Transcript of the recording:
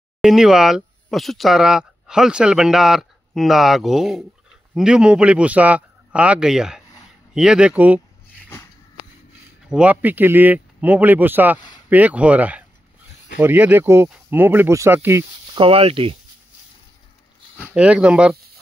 बेनीवाल पशु चारा होलसेल भंडार नागौर। न्यू मूंगफली भूसा आ गया है। ये देखो वापी के लिए मूंगफली भूसा पैक हो रहा है। और ये देखो मूंगफली भूसा की क्वालिटी एक नंबर।